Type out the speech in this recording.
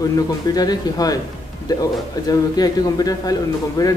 অন্য কম্পিউটারে কি হয়, কি একটি কম্পিউটার ফাইল অন্য কম্পিউটার।